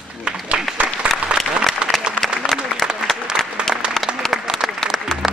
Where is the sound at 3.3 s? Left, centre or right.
Centre.